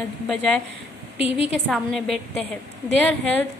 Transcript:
बजाय टीवी के सामने बैठते हैं। Their health.